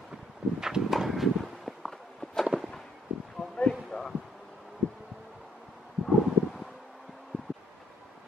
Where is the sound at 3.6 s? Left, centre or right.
Centre.